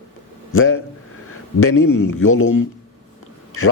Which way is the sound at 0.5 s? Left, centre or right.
Left.